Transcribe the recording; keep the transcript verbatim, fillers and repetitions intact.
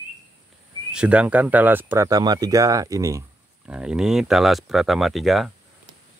Sedangkan talas Pratama tiga ini. Nah, ini talas Pratama tiga.